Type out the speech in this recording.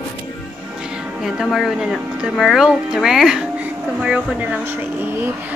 Ayan, tomorrow na lang. Tomorrow ko na lang siya.